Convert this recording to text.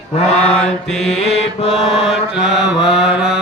வாழ்த்தி போற்றவரா.